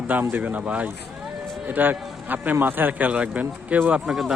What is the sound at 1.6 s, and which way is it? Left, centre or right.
A man's voice, right.